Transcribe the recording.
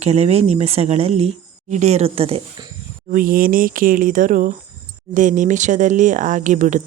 ಕೆಲವೇ ನಿಮಿಷಗಳಲ್ಲಿ ಈಡೇರುತ್ತದೆ. ನೀವು ಏನೇ ಕೇಳಿದರೂ ಒಂದೇ ನಿಮಿಷದಲ್ಲಿ ಆಗಿಬಿಡುತ್ತದೆ.